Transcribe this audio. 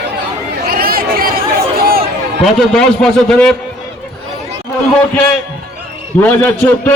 গত 10 বছর ধরে বলবো কে 2014।